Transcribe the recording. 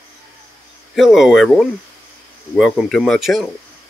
Hello everyone, welcome to my channel.